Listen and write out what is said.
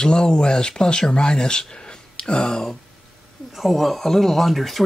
Low as plus or minus a little under 3.